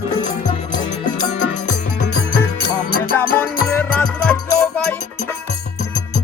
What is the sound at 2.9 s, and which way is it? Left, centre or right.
Music, left.